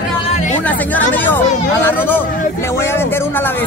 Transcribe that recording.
Una señora me dijo, agarró dos, le voy a vender una a la vecina.